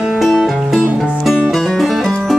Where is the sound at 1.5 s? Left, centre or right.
Centre.